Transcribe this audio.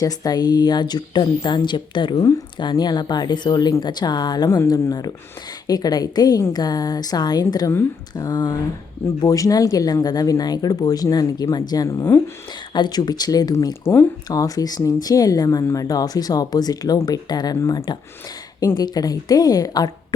వచ్చేస్తాయి ఆ జుట్టు అంతా అని చెప్తారు. కానీ అలా పాడేసే వాళ్ళు ఇంకా చాలామంది ఉన్నారు. ఇక్కడైతే ఇంకా సాయంత్రం భోజనాలకి వెళ్ళాం కదా, వినాయకుడు భోజనానికి మధ్యాహ్నము. అది చూపించలేదు మీకు. ఆఫీస్ నుంచి వెళ్ళామన్నమాట. ఆఫీస్ ఆపోజిట్లో పెట్టారనమాట. ఇంక ఇక్కడైతే అటు.